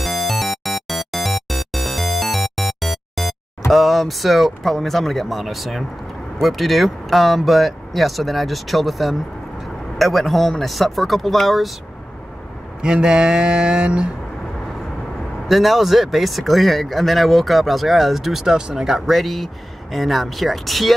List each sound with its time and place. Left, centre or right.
0.0 s music: centre
3.7 s speech: centre
12.8 s speech: centre
15.4 s speech: centre